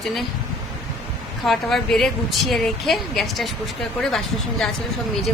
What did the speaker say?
জন্য খাওয়া টাওয়ার বেড়ে গুছিয়ে রেখে গ্যাস ট্যাস পরিষ্কার করে বাসন টাসন যা ছিল সব মেজে।